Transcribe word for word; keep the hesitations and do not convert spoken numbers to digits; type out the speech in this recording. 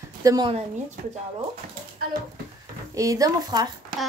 De mon ami, tu peux dire allô? Allô. Et de mon frère.